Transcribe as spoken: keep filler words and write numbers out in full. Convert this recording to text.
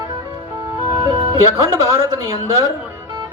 કે અખંડ ભારતની અંદર.